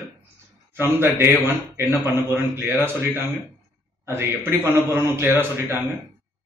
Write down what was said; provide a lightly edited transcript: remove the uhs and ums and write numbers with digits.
From the day one என்ன பண்ண போகிறோன்னு கிளியராக சொல்லிட்டாங்க. அது எப்படி பண்ண போகிறோன்னு கிளியராக சொல்லிட்டாங்க.